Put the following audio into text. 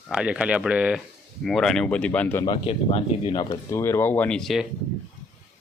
આજે ખાલી આપણે મોરાને એવું બધી બાંધવાનું બાકી હતું, બાંધી દીધું ને આપણે તુવેર વાવવાની છે.